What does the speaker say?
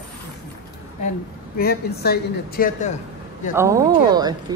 And we have inside in the theater. Yeah, movie theater. Oh, I see.